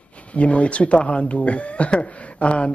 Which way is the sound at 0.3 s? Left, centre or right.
Left.